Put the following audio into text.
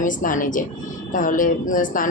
আমি স্নানে যাই। তাহলে স্নান।